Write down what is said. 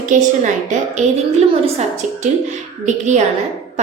ആയിട്ട് ഏതെങ്കിലും ഒരു സബ്ജക്റ്റിൽ ഡിഗ്രിയാണ്.